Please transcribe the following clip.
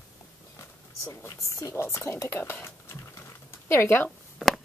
So let's see what else can I pick up. There we go.